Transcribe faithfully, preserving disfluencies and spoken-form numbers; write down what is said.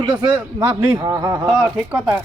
কাছে মাপ নি। হ্যাঁ হ্যাঁ হ্যাঁ, ঠিক কথা।